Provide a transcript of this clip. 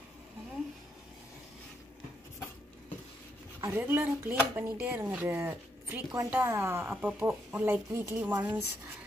ரெகுலராக க்ளீன் பண்ணிகிட்டே இருங்க. ஃப்ரீக்வெண்ட்டாக அப்பப்போ, like weekly once.